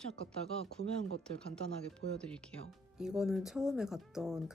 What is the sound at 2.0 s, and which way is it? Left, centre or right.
Speech, right.